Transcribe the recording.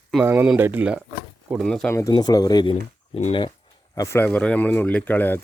മാങ്ങ ഒന്നും ഉണ്ടായിട്ടില്ല. കൊടുന്ന സമയത്തൊന്ന് ഫ്ലവർ ചെയ്തിന്. പിന്നെ ആ ഫ്ലവർ നമ്മൾ നുള്ളിക്കളയാത്ത.